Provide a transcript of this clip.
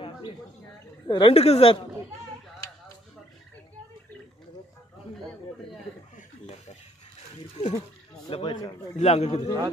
ரெண்டுக்கு சார். இல்லை, அங்கே இருக்குது.